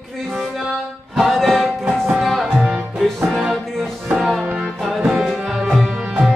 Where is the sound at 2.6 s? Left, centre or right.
Centre.